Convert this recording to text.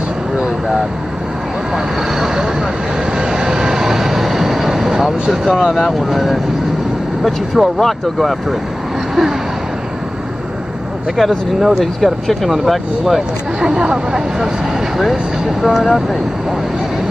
Really bad. Oh, we should have thrown on that one right there. Bet you throw a rock, they'll go after it. That guy doesn't even know that he's got a chicken on the back of his leg. I know, right? Chris, you're throwing nothing.